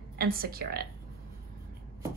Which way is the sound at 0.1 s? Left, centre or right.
Right.